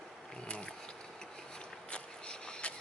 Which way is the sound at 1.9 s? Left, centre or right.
Centre.